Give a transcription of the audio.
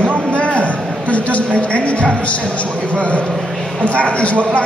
On there? Because it doesn't make any kind of sense what you've heard. And that is what life.